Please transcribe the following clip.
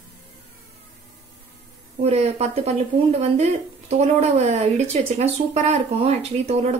ஒரு 10 பல்லு பூண்டு வந்து தோலோட இடிச்சு வச்சிருக்கேன். சூப்பராக இருக்கும் ஆக்சுவலி தோலோட.